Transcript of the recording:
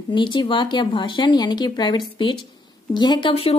निजी वाक या भाषण यानी कि प्राइवेट स्पीच, यह कब शुरू